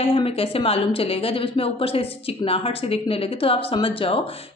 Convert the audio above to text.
हमें कैसे मालूम चलेगा? जब इसमें ऊपर से चिकनाहट से दिखने लगे तो आप समझ जाओ।